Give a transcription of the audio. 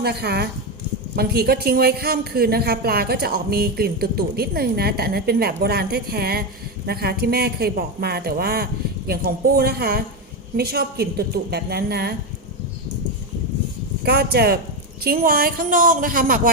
นะคะ บางทีก็ทิ้งไว้ข้ามคืนนะคะ ปลาก็จะออกมีกลิ่นตุๆนิดนึงนะ แต่อันนั้นเป็นแบบโบราณแท้ๆนะคะ ที่แม่เคยบอกมาแต่ว่าอย่างของปู้นะคะ ไม่ชอบกลิ่นตุๆแบบนั้นนะ ก็จะทิ้งไว้ข้างนอกนะคะ หมักไว้